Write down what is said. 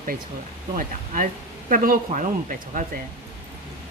白醋啦，拢会当。啊，大部分我看拢毋白醋较济。